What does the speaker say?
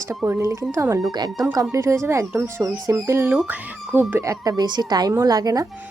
পরে নিলে কিন্তু আমার লুক একদম কমপ্লিট হয়ে যাবে, একদম সিম্পল লুক, খুব একটা বেশি টাইমও লাগে না।